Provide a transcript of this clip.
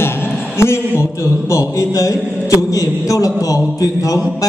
Đảng, nguyên Bộ trưởng Bộ Y tế, chủ nhiệm câu lạc bộ truyền thống.